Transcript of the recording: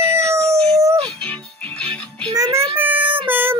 Meow, meow, meow, meow.